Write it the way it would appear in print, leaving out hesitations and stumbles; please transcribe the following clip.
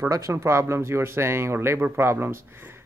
Production problems you are saying, or labor problems.